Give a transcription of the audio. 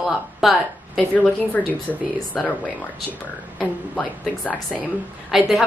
A lot, but if you're looking for dupes of these that are way more cheaper and like the exact same, they have